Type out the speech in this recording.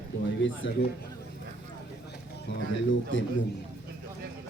โดยวิศรุต พอเป็นลูกเตะมุม